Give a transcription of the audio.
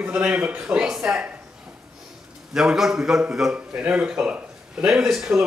For the name of a colour. Reset. No, we got. Okay, name of a colour. The name of this colour.